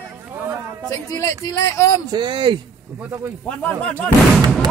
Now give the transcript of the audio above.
Sing cilik-cilik, Om. Si. Foto kuwi. Wan wan wan wan.